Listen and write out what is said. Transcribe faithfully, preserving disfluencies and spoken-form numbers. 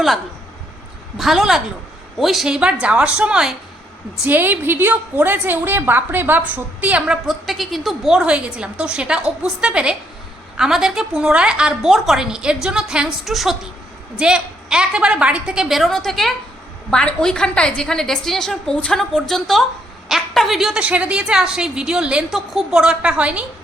লাগলো, ভালো লাগলো। ওই সেইবার যাওয়ার সময় যেই ভিডিও করেছে, উরে বাপরে বাপ, সত্যি আমরা প্রত্যেকে কিন্তু বোর হয়ে গেছিলাম। তো সেটা ও বুঝতে পেরে আমাদেরকে পুনরায় আর বোর করেনি, এর জন্য thanks to সতী, যে একেবারে বাড়ি থেকে বেরোনো থেকে বাড়ি ওইখানটায় যেখানে ডেস্টিনেশন পৌঁছানো পর্যন্ত একটা ভিডিওতে সেরে দিয়েছে। আর সেই ভিডিও লেন্থও খুব বড় একটা হয়নি।